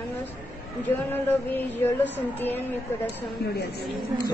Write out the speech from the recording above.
Yo no lo vi, yo lo sentí en mi corazón. Gloria al Señor.